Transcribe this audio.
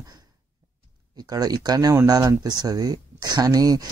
ఇక్కడనే ఉండాలనిపిస్తుంది కానీ.